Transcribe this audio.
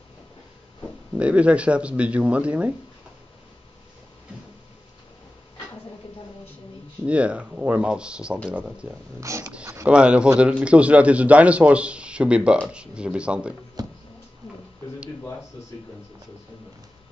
Maybe it actually happens to be human DNA. As in a contamination. Yeah, or a mouse or something like that, yeah. Come on, of course, the closest relative to dinosaurs should be birds. It should be something. Because if you blast the sequence, it says human.